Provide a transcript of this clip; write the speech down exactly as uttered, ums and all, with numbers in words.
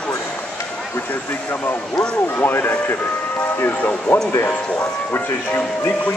Which has become a worldwide activity, is the one dance form which is uniquely